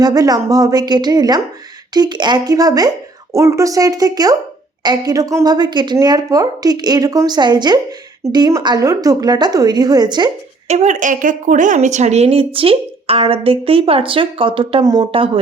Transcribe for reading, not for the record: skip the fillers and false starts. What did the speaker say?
ভাবে লম্বাভাবে কেটে নিলাম। ঠিক একইভাবে উল্টো সাইড থেকেও একই রকমভাবে কেটে নেওয়ার পর ঠিক এইরকম সাইজের ডিম আলুর ধোকলাটা তৈরি হয়েছে। এবার এক এক করে আমি ছাড়িয়ে নিচ্ছি। আর দেখতেই পারছো কতটা মোটা হয়ে।